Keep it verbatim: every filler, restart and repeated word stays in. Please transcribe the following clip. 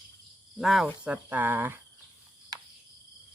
ลาวสตาร์